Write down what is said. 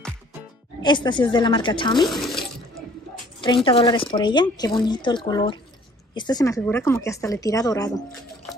Esta sí es de la marca Tommy. $30 por ella. Qué bonito el color. Esta se me figura como que hasta le tira dorado.